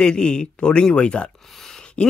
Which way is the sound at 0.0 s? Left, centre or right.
Left.